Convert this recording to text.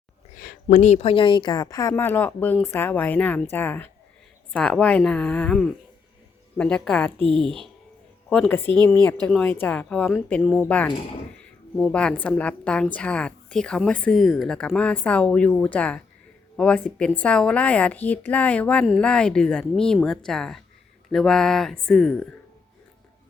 มื้อนี้พ่อใหญ่กะพามาเลาะเบิงสระว่ายน้ำจ้า สระว่ายน้ำบรรยากาศดี คนก็สิเงียบๆจักหน่อยจ้าเพราะว่ามันเป็นหมู่บ้าน หมู่บ้านสำหรับต่างชาติที่เขามาซื้อแล้วก็มาเช่าอยู่จ้าบ่ว่าสิเป็นเช่ารายอาทิตย์รายวันรายเดือนมีหมดจ้าหรือว่าซื้อ